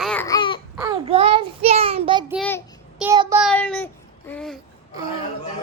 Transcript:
આ ઘર છે, બધું ટેબલ.